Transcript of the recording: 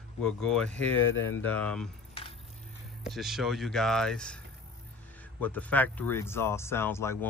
We'll go ahead and just show you guys what the factory exhaust sounds like one